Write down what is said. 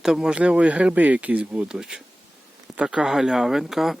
То, можливо, і гриби якісь будуть. Така галявинка.